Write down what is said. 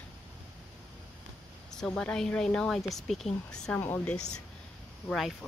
So but right now I just picking some of this ripe.